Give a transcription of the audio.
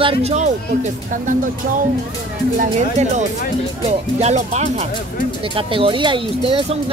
Dar show, porque están dando show, la gente ya los baja de categoría y ustedes son.